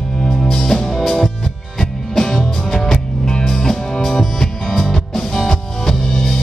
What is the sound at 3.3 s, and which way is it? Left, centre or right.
Music, centre.